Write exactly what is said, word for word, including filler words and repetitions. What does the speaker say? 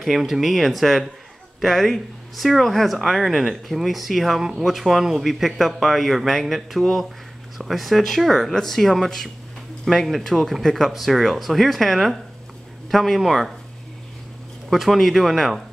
Came to me and said, Daddy, cereal has iron in it. Can we see how which one will be picked up by your magnet tool? So I said, sure, let's see how much magnet tool can pick up cereal. So here's Hannah. Tell me more. Which one are you doing now?